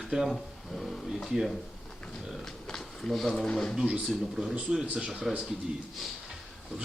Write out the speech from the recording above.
Тем, які на даний момент дуже сильно прогресують, це шахрайські дії.